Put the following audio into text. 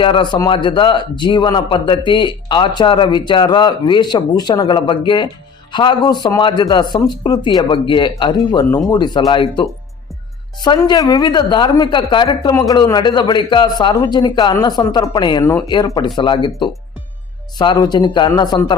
ಸಮಾಜದ ಜೀವನ ಪದ್ಧತಿ, ಆಚಾರ ವಿಚಾರ, ವೇಷಭೂಷಣಗಳ ಬಗ್ಗೆ ಹಾಗೂ ಸಮಾಜದ ಸಂಸ್ಕೃತಿಯ ಬಗ್ಗೆ ಅರಿವನ್ನು ಮೂಡಿಸಲಾಯಿತು. ಸಂಜೆ ವಿವಿಧ ಧಾರ್ಮಿಕ ಕಾರ್ಯಕ್ರಮಗಳು ನಡೆದ ಬಳಿಕ ಸಾರ್ವಜನಿಕ ಅನ್ನ ಸಂತರ್ಪಣೆಯನ್ನು ಏರ್ಪಡಿಸಲಾಗಿತ್ತು. ಸಾರ್ವಜನಿಕ ಅನ್ನ.